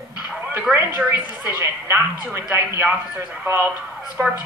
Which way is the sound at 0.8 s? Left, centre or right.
Right.